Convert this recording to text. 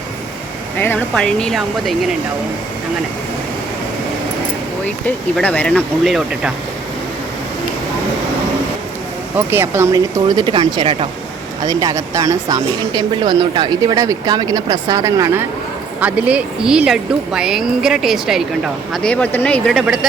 അതായത് നമ്മൾ പഴനിയിലാകുമ്പോൾ ഇതെങ്ങനെ ഉണ്ടാവും. അങ്ങനെ പോയിട്ട് ഇവിടെ വരണം ഉള്ളിലോട്ട് കേട്ടോ. ഓക്കെ, അപ്പോൾ നമ്മളിനി തൊഴുതിട്ട് കാണിച്ചു തരാം കേട്ടോ. അതിന്റെ അകത്താണ് സ്വാമി. ടെമ്പിളിൽ വന്നു കേട്ടോ. ഇതിവിടെ വിൽക്കാൻ വയ്ക്കുന്ന പ്രസാദങ്ങളാണ്. അതിൽ ഈ ലഡ്ഡു ഭയങ്കര ടേസ്റ്റ് ആയിരിക്കും കേട്ടോ. അതേപോലെ തന്നെ ഇവരുടെ ഇവിടുത്തെ.